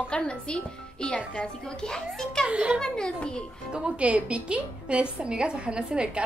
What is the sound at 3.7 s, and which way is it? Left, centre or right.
A woman's voice, right.